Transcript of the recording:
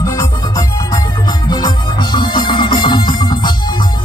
(no speech)